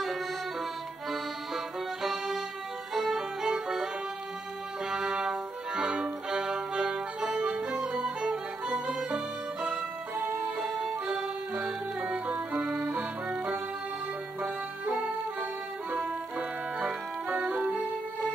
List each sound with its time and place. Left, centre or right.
2.0 s music: centre; by 7.9 s right
7.9 s music: right
9.7 s music: centre
16.8 s music: right